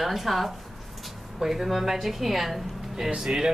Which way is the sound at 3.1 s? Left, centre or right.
Centre.